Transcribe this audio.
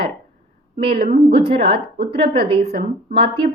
மேலும் குஜராத், உத்தரப்பிரதேசம், மத்திய